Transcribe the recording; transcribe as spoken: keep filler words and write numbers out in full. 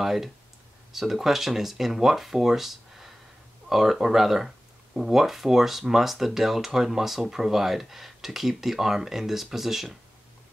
So the question is, in what force, or, or rather, what force must the deltoid muscle provide to keep the arm in this position?